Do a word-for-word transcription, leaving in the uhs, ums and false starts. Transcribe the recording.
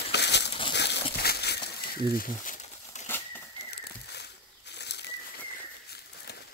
ये देखिए।